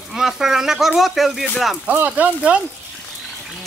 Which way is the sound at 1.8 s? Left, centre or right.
Centre.